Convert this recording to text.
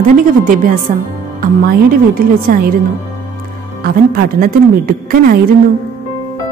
പ്രാഥമിക വിദ്യാഭ്യാസം അമ്മായിയുടെ വീട്ടിൽ വെച്ചായിരുന്നു. അവൻ പഠനത്തിൽ മിടുക്കനായിരുന്നു.